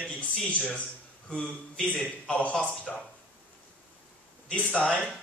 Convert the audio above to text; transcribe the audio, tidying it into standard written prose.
Seizures who visit our hospital. This time,